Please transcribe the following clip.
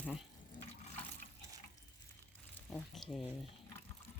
ค่ะ โอเค